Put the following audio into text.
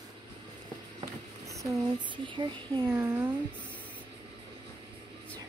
So let's see her hands. It's